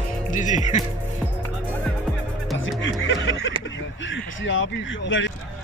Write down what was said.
जी जी। ਅਸੀਂ आप ही।